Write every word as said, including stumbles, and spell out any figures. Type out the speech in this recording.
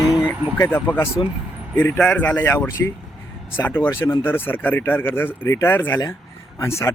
मुख्याध्यापक असून रिटायर झाल्या यावर्षी. साठ वर्षानंतर सरकार रिटायर करतात, रिटायर झाल्या आणि साठ.